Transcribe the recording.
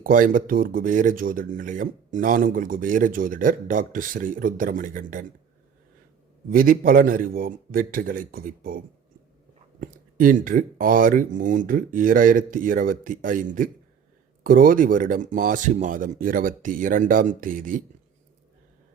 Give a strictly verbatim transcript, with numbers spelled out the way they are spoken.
கோயம்புத்தூர் குபேர ஜோதிட நிலையம். நான் உங்கள் குபேர ஜோதிடர் டாக்டர் ஸ்ரீ ருத்ரமணிகண்டன். விதி பலன் அறிவோம், வெற்றிகளை குவிப்போம். இன்று ஆறு மூன்று ஈராயிரத்தி இருபத்தி ஐந்து, குரோதி வருடம் மாசி மாதம் இருபத்தி இரண்டாம் தேதி.